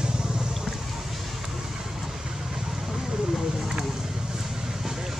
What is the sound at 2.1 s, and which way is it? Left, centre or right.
Vehicle, centre.